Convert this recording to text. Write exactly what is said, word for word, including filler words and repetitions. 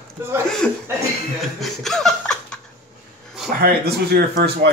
This is why I hate you guys. All right, this was your first.